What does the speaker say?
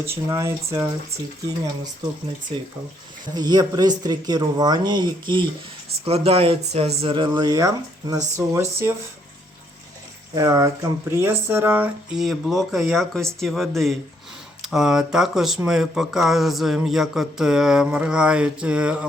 Починається цвітіння, наступний цикл. Є пристрій керування, який складається з реле, насосів, компресора і блока якості води. Також ми показуємо, як от моргають.